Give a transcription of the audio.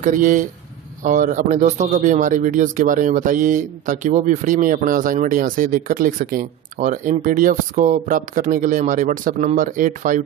करिए और अपने दोस्तों को भी हमारे वीडियोस के बारे में बताइए ताकि वो भी फ्री में अपना असाइनमेंट यहाँ से देखकर लिख सकें। और इन PDFs को प्राप्त करने के लिए हमारे व्हाट्सएप नंबर 85।